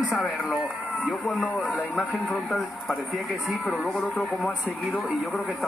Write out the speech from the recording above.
Saberlo. Yo cuando la imagen frontal parecía que sí, pero luego el otro como ha seguido, y yo creo que